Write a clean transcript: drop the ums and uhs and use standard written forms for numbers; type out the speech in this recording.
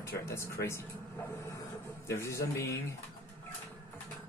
Turn. That's crazy. The reason being,